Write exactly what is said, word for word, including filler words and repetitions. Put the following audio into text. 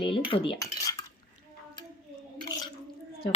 ഇലയിൽ പൊതിയാം.